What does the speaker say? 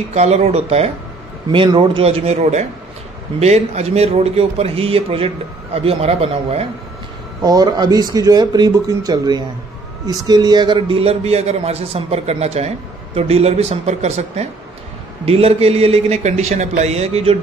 काला रोड होता है, मेन रोड जो अजमेर रोड है, मेन अजमेर रोड के ऊपर ही ये प्रोजेक्ट अभी हमारा बना हुआ है। और अभी इसकी जो है प्री बुकिंग चल रही है। इसके लिए अगर डीलर भी अगर हमारे से संपर्क करना चाहें तो डीलर भी संपर्क कर सकते हैं। डीलर के लिए लेकिन एक कंडीशन अप्लाई है कि जो।